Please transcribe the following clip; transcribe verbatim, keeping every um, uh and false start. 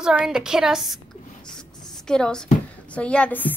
Are in the Kiddos Skittles. So yeah, this.